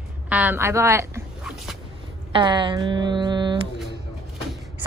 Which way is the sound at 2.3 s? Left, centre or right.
Centre.